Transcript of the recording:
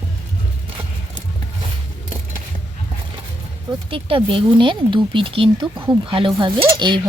প্রত্যেকটা বেগুনের দু পিঠ কিন্তু খুব ভালোভাবে এইভাবে।